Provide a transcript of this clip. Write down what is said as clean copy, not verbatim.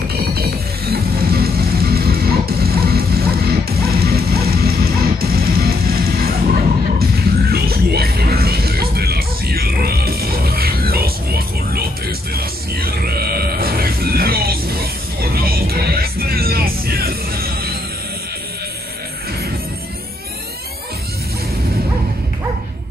Los Guajolotes de la Sierra. Los Guajolotes de la Sierra. Los Guajolotes de la Sierra.